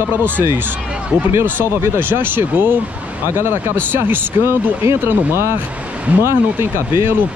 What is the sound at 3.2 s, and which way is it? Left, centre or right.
Speech, right.